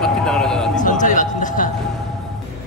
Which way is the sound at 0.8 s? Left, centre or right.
Left.